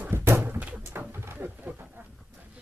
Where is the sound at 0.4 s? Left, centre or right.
Right.